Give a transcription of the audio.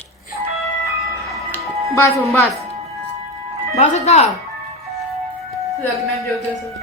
बस ओम, बस. बस आता. लग्नात जेवतो असं.